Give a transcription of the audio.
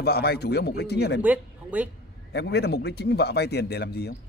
Vợ vay chủ yếu mục đích chính là không biết, không biết. Em có biết là mục đích chính vợ vay tiền để làm gì không?